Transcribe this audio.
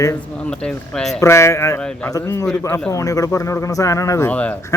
മറ്റേ spray. Spray, അതൊക്കെ ഒരു ആ ഫോണിൽ കൂടെ പറഞ്ഞു കൊടുക്കുന്ന സാധനമാണത്.